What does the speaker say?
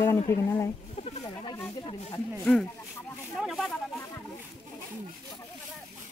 जायगानि फैगोन नालाय।